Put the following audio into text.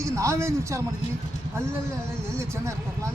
ಈಗ ನಾವೇನು ವಿಚಾರ ಮಾಡಿದ್ವಿ, ಅಲ್ಲಲ್ಲಿ ಅಲ್ಲಲ್ಲಿ ಎಲ್ಲಿ ಜನ ಇರ್ತಾರಲ್ಲ.